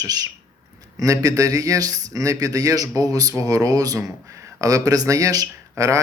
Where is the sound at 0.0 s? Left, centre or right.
Right.